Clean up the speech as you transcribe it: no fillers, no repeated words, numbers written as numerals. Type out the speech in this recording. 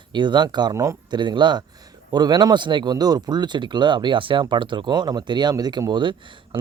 இதுதான் காரணம், தெரியுதுங்களா? ஒரு வெனமஸ் ஸ்னேக் வந்து ஒரு புல்லு செடிக்குள்ளே அப்படியே அசையாமல் படுத்திருக்கும். நம்ம தெரியாமல் மிதிக்கும் போது அந்த